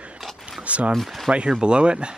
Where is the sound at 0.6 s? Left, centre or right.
Right.